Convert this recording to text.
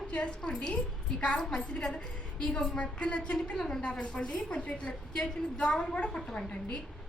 చేసుకోండి, ఈ కాలం మంచిది కదా. ఇక చిన్నపిల్లలు ఉండాలనుకోండి, కొంచెం ఇట్లా చేసిన దోమలు కూడా కుట్టవంటండి.